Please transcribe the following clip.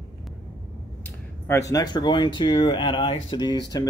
All right, so next we're going to add ice to these Tenba